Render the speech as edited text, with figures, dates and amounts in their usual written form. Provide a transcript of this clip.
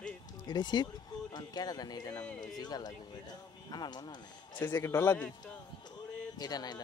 এটা শীত। কেডা জানে এটা না মনে হয় জিগা লাগবে, এটা আমার মনে হয় না। সে একটা ডলা দি। এটা না, এটা।